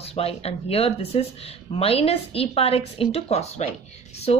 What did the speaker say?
Y, and here this is minus e power x into cos y. So